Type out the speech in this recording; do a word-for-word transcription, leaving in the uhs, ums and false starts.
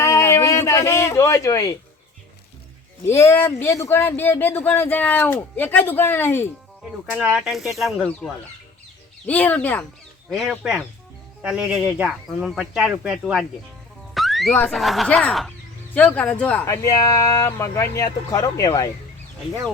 નહીં, જોઈ જોઈ. બે બે દુકાને, બે બે દુકાને જઈને આવ્યો હું, એક જ દુકાને નહીં. એ દુકાન વાળા તને કેટલામાં ગલકું આલે? વીસ રૂપિયા. વીસ રૂપિયા? ચાલી રે જા, પણ મને પચાસ રૂપિયા તું આપજે. જો આ સમાજી છે ને, કેવું કરે જો આ. અલ્યા મગનિયા, તું ખરો કહેવાય. એટલે.